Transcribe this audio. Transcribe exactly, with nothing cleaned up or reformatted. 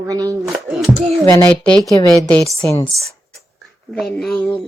When I take away their sins. When I.